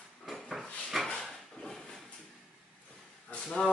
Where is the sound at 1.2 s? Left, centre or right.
Centre.